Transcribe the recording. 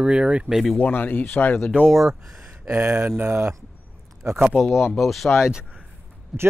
Maybe one on each side of the door and a couple along both sides.